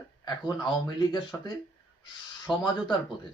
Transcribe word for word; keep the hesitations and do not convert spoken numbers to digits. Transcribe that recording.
এখন আওয়ামী লীগের সাথে সমাজতার পথে।